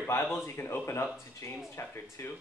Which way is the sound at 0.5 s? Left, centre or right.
Left.